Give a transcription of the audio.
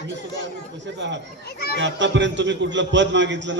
तुम्ही सुद्धा आम्ही तसेच आहात की आतापर्यंत तुम्ही कुठलं पद मागितलं.